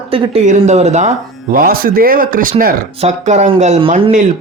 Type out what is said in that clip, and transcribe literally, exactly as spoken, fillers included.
பார்த்துக்கிட்டு இருந்தவர் தான் வாசுதேவ கிருஷ்ணர். சக்கரங்கள் மண்ணில்.